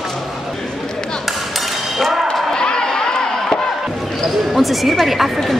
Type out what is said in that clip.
Ons is hier by die African